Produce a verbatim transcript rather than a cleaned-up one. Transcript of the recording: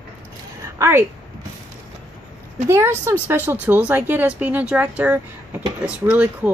All right. There are some special tools I get as being a director. I get this really cool